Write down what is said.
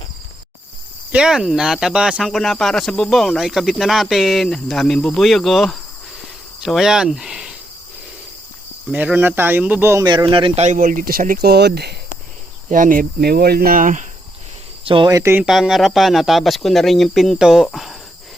Yan, natabasan ko na para sa bubong. Naikabit na natin. Ang daming bubuyog oh. So ayan. Meron na tayong bubong, meron na rin tayong wall dito sa likod. Yan, may wall na. So ito yung pangarapan, natabas ko na rin yung pinto.